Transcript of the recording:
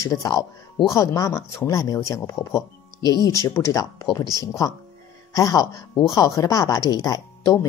的早，吴昊的妈妈从来没有见过婆婆，也一直不知道婆婆的情况。还好吴昊和他爸爸这一代都没。